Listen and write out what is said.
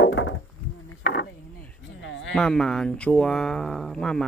Maj mam ntsuas, maj mam.